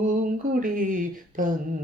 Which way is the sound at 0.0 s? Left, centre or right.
Right.